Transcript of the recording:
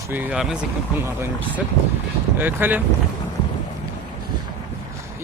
Bir tane Zygmunt bunlardan birisi. Kale.